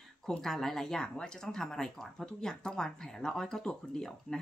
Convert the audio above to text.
โครงการหลาย ๆ อย่างว่าจะต้องทำอะไรก่อนเพราะทุกอย่างต้องวางแผนแล้วอ้อยก็ตัวคนเดียวนะ